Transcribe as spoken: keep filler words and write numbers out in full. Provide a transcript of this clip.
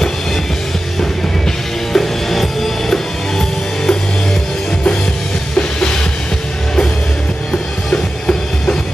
(no speech)